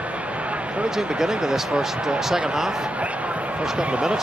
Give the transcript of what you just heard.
Encouraging beginning to this second half. First couple of minutes.